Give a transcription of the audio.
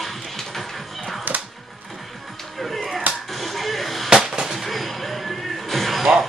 Wow.